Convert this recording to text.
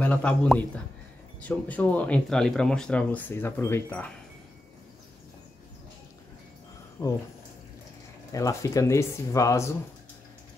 Ela tá bonita. Deixa eu entrar ali para mostrar a vocês, aproveitar. Oh, ela fica nesse vaso.